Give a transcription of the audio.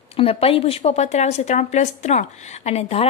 અને પરિપુષ્પ પત્ર આવશે 3 + 3 અને ધારા.